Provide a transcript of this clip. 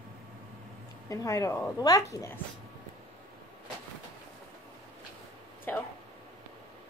And hide all the wackiness. So.